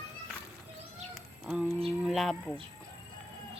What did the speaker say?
Ang labog.